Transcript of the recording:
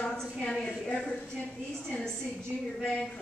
Johnson County at the East Tennessee Junior Band